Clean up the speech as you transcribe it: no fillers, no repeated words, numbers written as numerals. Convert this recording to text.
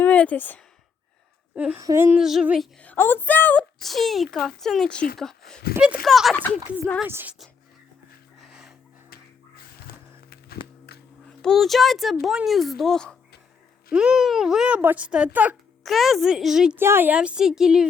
Дивитись. Він не живий. А оце от Чіка. Це не Чіка. Підкатик, значить. Получається, Бонні здох. Ну, вибачте, таке життя. Я всі телевізори.